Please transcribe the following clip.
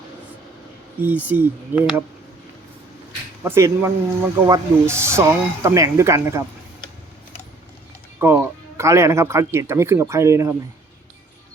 EC อย่างนี้นะครับ วัดเฟสมันก็วัดอยู่สองตำแหน่งด้วยกันนะครับ ก็ขาแรกนะครับขา gate จะไม่ขึ้นกับใครเลยนะครับ